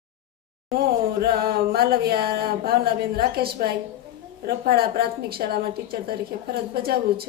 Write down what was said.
હું માલવિયા ભાવનાબેન રાકેશભાઈ, રફાળા પ્રાથમિક શાળામાં ટીચર તરીકે ફરજ બજાવું છું.